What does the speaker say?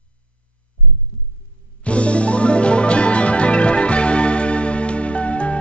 (no speech)